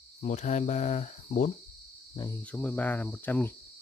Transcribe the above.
1 2 3 4. Này hình số 13 là 100.000.